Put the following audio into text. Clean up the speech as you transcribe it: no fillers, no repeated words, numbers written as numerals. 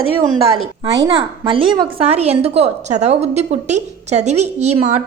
చదివి ఉండాలి. అయినా మళ్ళీ ఒకసారి ఎందుకో చదవబుద్ధి పుట్టి చదివి ఈ.